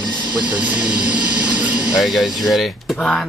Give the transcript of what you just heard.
With a Z. Alright guys, you ready?